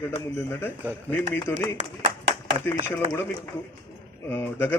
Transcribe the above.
కంటే ముందు ఏంటంటే మేము మీతోని ప్రతి విషయంలో కూడా మీకు దగ్గర.